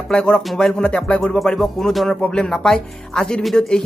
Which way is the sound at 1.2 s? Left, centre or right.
Centre.